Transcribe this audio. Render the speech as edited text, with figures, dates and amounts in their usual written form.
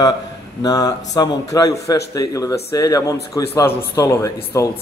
Na samom kraju fešte ili veselja, momci koji slažu stolove i stolice.